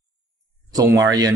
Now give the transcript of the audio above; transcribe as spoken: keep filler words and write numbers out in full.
总而言。